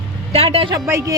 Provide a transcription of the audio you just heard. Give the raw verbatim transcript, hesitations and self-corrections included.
Tata সবাইকে।